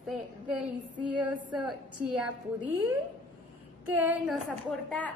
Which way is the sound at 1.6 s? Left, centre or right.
Centre.